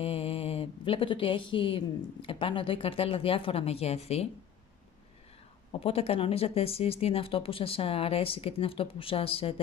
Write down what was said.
Βλέπετε ότι έχει επάνω εδώ η καρτέλα διάφορα μεγέθη, οπότε κανονίζετε εσείς τι είναι αυτό που σας αρέσει και τι είναι αυτό που σας